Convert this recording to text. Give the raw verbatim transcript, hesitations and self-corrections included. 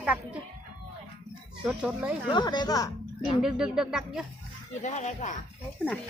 ดักอยู่ สดสดๆเลย โลเท่าไหร่ก็ ดิ้นดึกดึกดักดักอยู่ กินได้เท่าไหร่ก็ น่ะ